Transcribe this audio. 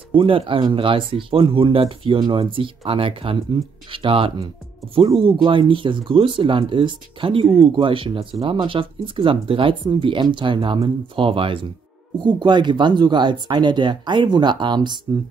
131 von 194 anerkannten Staaten. Obwohl Uruguay nicht das größte Land ist, kann die uruguayische Nationalmannschaft insgesamt 13 WM-Teilnahmen vorweisen. Uruguay gewann sogar als einer der einwohnerarmsten